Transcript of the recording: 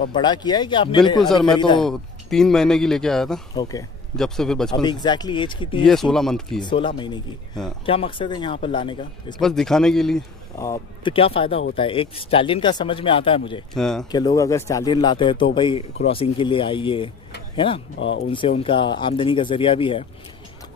बड़ा किया है कि आपने? बिल्कुल सर, मैं तो 3 महीने की लेके आया था। ओके। जब से फिर बचपन। अभी एग्जैक्टली एज कितनी है? ये 16 मंथ की है। 16 महीने की। हाँ। क्या मकसद है यहाँ पर लाने का? बस दिखाने के लिए। तो क्या फ़ायदा होता है? एक स्टैलियन का समझ में आता है मुझे कि लोग अगर स्टैलियन लाते हैं तो भाई क्रॉसिंग के लिए आइए, है ना, उनसे उनका आमदनी का ज़रिया भी है।